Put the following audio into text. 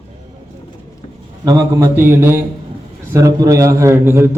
நமக்கு மத்தியிலே சிறப்புரையாக நிகழ்த்த.